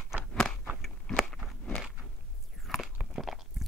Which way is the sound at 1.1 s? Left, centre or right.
Centre.